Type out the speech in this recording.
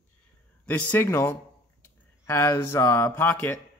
This signal has a pocket.